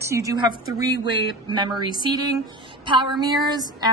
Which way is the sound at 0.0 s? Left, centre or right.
Centre.